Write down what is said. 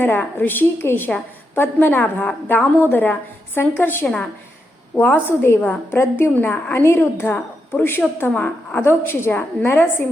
Rishikesha, Padmanabha, Damodar, Sankarshana, Vasudeva, Pradyumna, Aniruddha, Purushottama, Adhokshaja, Narasimha.